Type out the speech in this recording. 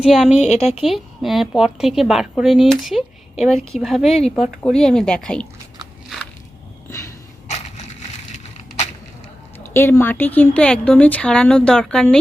যে আমি এটাকে পট থেকে বার করে নিয়েছি। এবার কিভাবে রিপোর্ট করি আমি দেখাই। এর মাটি কিন্তু একদমই ছাড়ানোর দরকার নেই।